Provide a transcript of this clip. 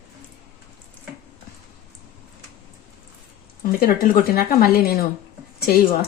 అందుకే రొట్టెలు కొట్టినాక మళ్ళీ నేను చేయి.